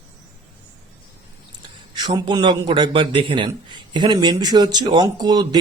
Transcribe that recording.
সম্পূর্ণ অঙ্কটা একবার দেখে নেন। এখানে মেন বিষয় হচ্ছে অঙ্ক।